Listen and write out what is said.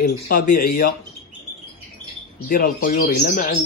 الطبيعية ديرها الطيور الا ما.